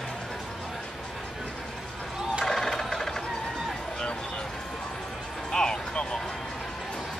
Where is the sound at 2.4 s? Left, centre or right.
Centre.